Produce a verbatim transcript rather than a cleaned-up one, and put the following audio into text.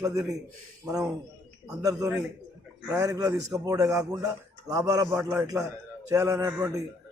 దీన్ని మనం అందరితోని ప్రయాణికులు తీసుకుపోవడే కాకుండా లాభాల బాటలో ఎట్లా చేయాలనేటువంటి.